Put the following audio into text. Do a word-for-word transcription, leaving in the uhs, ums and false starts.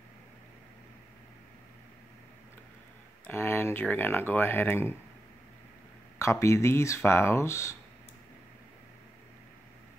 And you're gonna go ahead and copy these files.